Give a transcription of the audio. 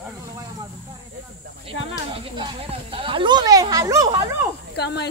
¡Salud, salud, salud! Cama.